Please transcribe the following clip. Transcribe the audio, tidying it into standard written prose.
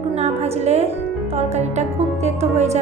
না ভাজলে তরকারিটা খুব তেতো হয়ে যাবে।